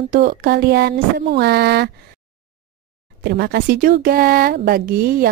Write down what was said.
Untuk kalian semua. Terima kasih juga bagi yang